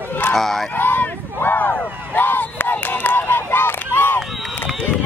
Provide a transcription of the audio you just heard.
All right.